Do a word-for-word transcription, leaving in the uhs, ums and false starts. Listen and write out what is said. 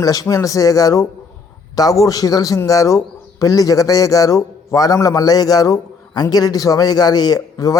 లక్ష్మీ నరసయ్య గారు, తాగూర్ శీతల్ సింగ్ గారు, పెళ్లి జగతయ్య గారు, వారంల మల్లయ్య గారు, అంకిరెడ్డి సోమయ్య గారి వివర.